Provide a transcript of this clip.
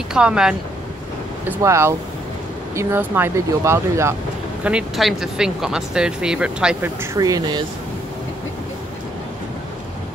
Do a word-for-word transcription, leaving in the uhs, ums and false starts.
Comment as well, even though it's my video, but I'll do that. I need time to think what my third favourite type of train is.